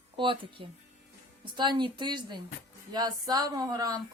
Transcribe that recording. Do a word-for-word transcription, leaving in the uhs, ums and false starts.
Котики, останній тиждень я з самого ранку.